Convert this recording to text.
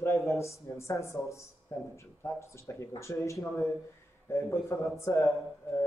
Drivers, nie wiem, sensors, temperature, tak? Czy coś takiego. Czy jeśli mamy pi kwadrat C.